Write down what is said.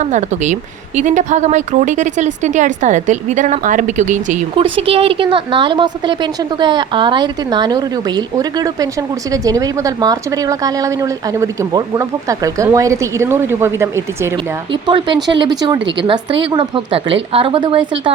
നടത്തുകയും ഇതിന്റെ ഭാഗമായി ക്രോഡീകരിച്ച ലിസ്റ്റിന്റെ അടിസ്ഥാനത്തിൽ വിതരണം ആരംഭിക്കുകയും ചെയ്യും. കുടിശ്ശികയായിരിക്കുന്ന 4 മാസത്തിലെ പെൻഷൻ തുകയായ 6400 രൂപയിൽ ഒരു ഗഡു പെൻഷൻ കുടിശ്ശിക ജനുവരി മുതൽ മാർച്ച് വരെയുള്ള കാലയളവിനുള്ളിൽ അനുവദിക്കുമ്പോൾ ഗുണഭോക്താക്കൾക്ക് 3200 രൂപ വീതം എത്തിച്ചേരില്ല. ഇപ്പോൾ പെൻഷൻ ലഭിച്ചുകൊണ്ടിരിക്കുന്ന സ്ത്രീ ഗുണഭോക്താക്കളിൽ 60 വയസ്സിൽ